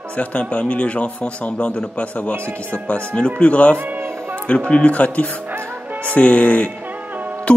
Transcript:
Certains parmi les gens font semblant de ne pas savoir ce qui se passe. Mais le plus grave et le plus lucratif, c'est tous.